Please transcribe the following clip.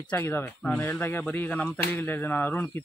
ಹೆಚ್ಚಾಗಿದ್ದಾವೆ. ನಾನು ಹೇಳ್ದಾಗೆ ಬರೀ ಈಗ ನಮ್ಮ ತಳಿಗಳು ನಾನು ಅರುಣ್.